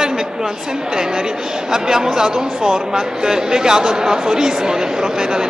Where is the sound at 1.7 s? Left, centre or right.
Centre.